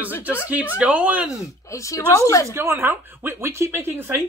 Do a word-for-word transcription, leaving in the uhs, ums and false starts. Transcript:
It just keeps going. Is she rolling? It just keeps going. How we, we keep making thank